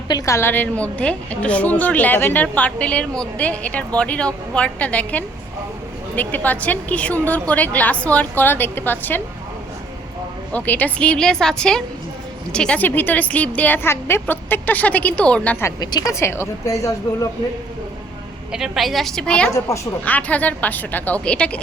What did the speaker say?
Purple কালারের মধ্যে একটা সুন্দর ল্যাভেন্ডার পার্পেলের মধ্যে এটার বডির ওয়ার্কটা দেখেন, দেখতে পাচ্ছেন কি সুন্দর করে গ্লাস ওয়ার্ক করা দেখতে পাচ্ছেন। ওকে, এটা স্লিভলেস আছে, ঠিক আছে, ভিতরে স্লিভ দেয়া থাকবে, প্রত্যেকটার সাথে কিন্তু ওড়না থাকবে, ঠিক আছে। এটার প্রাইস আসবে হলো আপনার, এটার প্রাইস আসছে ভাইয়া 8500 টাকা। 8500 টাকা। ওকে, এটা।